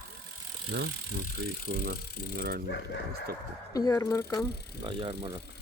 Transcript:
Да? Ми приїхали на мінеральну виставку. Ярмарка. На ярмарок.